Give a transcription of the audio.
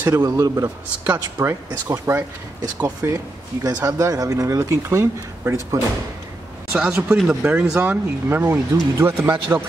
Hit it with a little bit of Scotch-Brite, Scotch-Brite, Escoffier. You guys have that, having it looking clean, ready to put it. So as we're putting the bearings on, you remember when you do have to match it up.